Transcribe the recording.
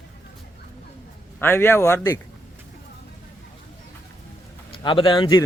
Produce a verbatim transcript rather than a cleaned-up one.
અહીં આવો હાર્દિક. આ બધા અંજીર.